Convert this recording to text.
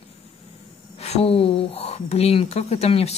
Фух, блин, как это мне все.